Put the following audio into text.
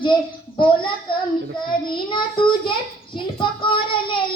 बोल कमी करीन तुझे शिल्प कोरले.